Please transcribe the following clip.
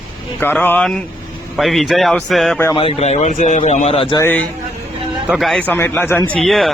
કરણ, પછી વિજય આવશે, પછી અમારે ડ્રાઈવર છે, પછી અમારા અજય. તો ગાઈસ, અમે એટલા જણ છીએ.